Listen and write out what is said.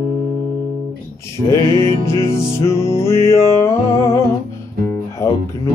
and changes who we are. How can